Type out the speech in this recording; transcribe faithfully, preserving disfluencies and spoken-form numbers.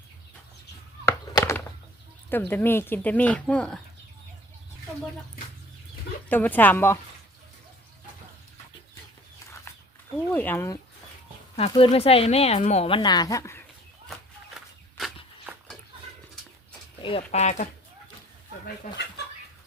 ต้มแต่มีกินแต่มีเมื่อ ต้มประชามบ่ อุ้ยเอา หาพื้นไม่ใช่นะแม่หมอมันหนาซะ ไปเอือบปลากัน เอือบไปกัน